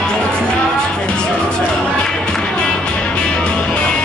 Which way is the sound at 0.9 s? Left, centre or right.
Centre.